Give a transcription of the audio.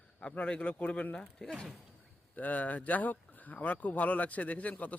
আপনারা এগুলো করবেন না, ঠিক আছে? তা যাই হোক, আমরা খুব ভালো লাগছে, দেখেছেন কত।